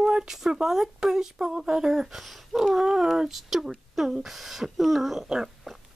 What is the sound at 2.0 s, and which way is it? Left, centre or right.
Speech, centre.